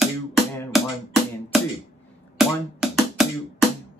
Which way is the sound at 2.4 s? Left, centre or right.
Centre.